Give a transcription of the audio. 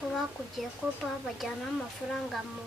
Bakubwiye ko bajyana amafaranga mu.